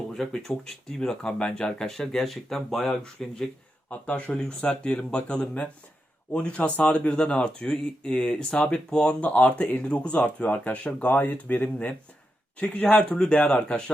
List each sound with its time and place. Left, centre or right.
0.1 s speech: centre
3.8 s speech: left
6.6 s speech: left
8.9 s speech: centre
9.2 s speech: left
13.1 s speech: centre
13.3 s speech: left